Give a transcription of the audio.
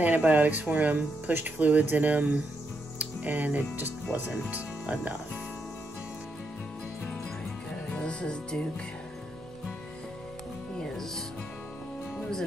Antibiotics for him, pushed fluids in him, and it just wasn't enough. Alright guys, this is Duke. He is losing.